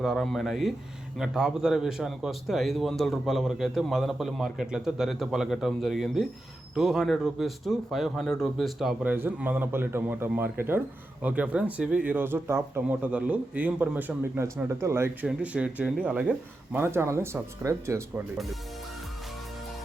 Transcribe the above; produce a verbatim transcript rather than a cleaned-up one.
ప్రారంభమైనాయి. ఇంకా టాప్ ధర విషయానికి వస్తే ఐదు వందల రూపాయల వరకు అయితే మదనపల్లి మార్కెట్లో అయితే ధర అయితే పలకటం జరిగింది. Two hundred rupees to five hundred rupees top price in Madanapalle tomato market. Okay friends, ఇవి ఈరోజు టాప్ టమోటా ధరలు. ఈ ఇన్ఫర్మేషన్ మీకు నచ్చినట్టయితే లైక్ చేయండి, షేర్ చేయండి, అలాగే మన ఛానల్ని సబ్స్క్రైబ్ చేసుకోండి.